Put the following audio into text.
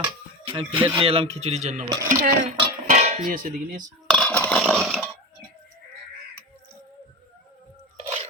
আমি প্লেট নিয়ে এলাম খিচুড়ির জন্য আবার। হ্যাঁ। নিয়ে এসে এদিকে নিয়ে এসে।